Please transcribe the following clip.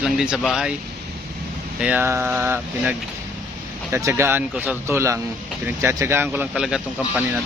Lang din sa bahay. Kaya pinagtsatsagaan ko, sa totoo lang, pinagtsatsagaan ko lang talaga tong company na.